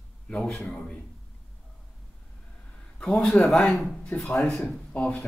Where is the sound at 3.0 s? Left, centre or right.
Centre.